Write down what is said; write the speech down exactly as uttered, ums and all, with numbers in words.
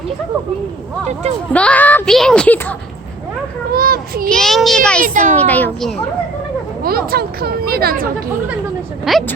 와, 비행기다. 우와, 비행기가 있습니다, 여기는. 엄청 큽니다, 저기. 에이,